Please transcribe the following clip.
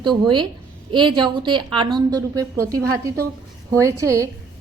হয়ে এ জগতে আনন্দরূপে প্রতিভাতিত হয়েছে।